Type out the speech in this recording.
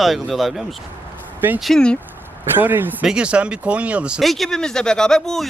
Ayrılıyorlar biliyor musun? Ben Çinliyim. Korelisi. Bekir sen bir Konyalısın. Ekibimizle beraber bu